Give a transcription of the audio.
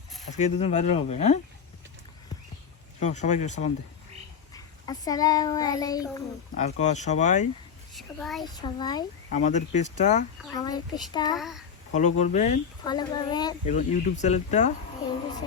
আজকে এই দুজন ভাইরাল হবে। হ্যাঁ, সবাইকে সালাম দে। আসসালামু আলাইকুম। আর সবাই সবাই সবাই আমাদের পেজটা আমাদের পেজটা ফলো করবেন ফলো করবেন এবং ইউটিউব চ্যানেলটা।